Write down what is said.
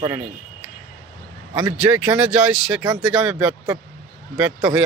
পারিনি। আমি যেখানে যাই সেখান থেকে আমি ব্যর্থ ব্যর্থ হয়ে।